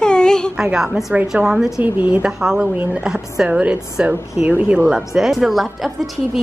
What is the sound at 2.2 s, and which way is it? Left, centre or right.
A woman's voice, centre.